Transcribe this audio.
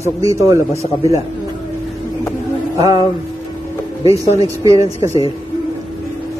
Pasok dito, labas sa kabila. Based on experience kasi,